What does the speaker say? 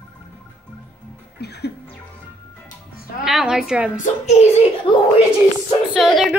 I don't like driving. So easy, Luigi. So they're